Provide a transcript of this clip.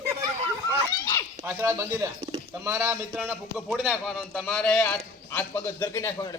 પાછળ હાથ બંધી લે. તમારા મિત્રના ફુગ્ગો ફોડી નાખવાનો અને તમારે હાથ પગ અધ્ધર કરી નાખવાનો.